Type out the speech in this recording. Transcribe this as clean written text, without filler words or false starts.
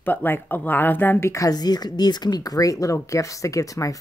but like a lot of them, because these can be great little gifts to give to my